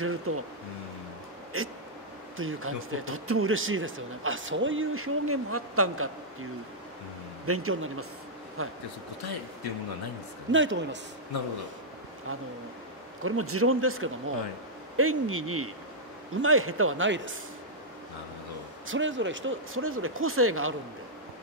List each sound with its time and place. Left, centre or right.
0.0 s speech: right
1.5 s speech: right
7.4 s speech: right
10.5 s a man's voice: right
13.2 s a man's voice: right
18.9 s speech: right